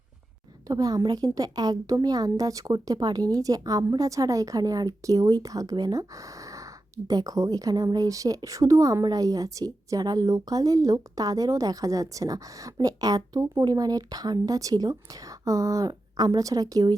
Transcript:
তবে আমরা কিন্তু একদমই আন্দাজ করতে পারিনি যে আমরা ছাড়া এখানে আর কেউই থাকবে না। দেখো, এখানে আমরা এসে শুধু আমরাই আছি, যারা লোকালের লোক তাদেরও দেখা যাচ্ছে না। মানে এত পরিমাণে ঠান্ডা ছিল, আমরা ছাড়া কেউই।